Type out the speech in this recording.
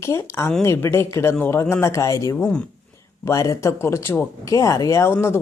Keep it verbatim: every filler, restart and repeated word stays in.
അങ്ങ് ഇവിടെ കിടന്നുറങ്ങുന്ന കാര്യവും വരത്തെക്കുറിച്ചുമൊക്കെ അറിയാവുന്നത്.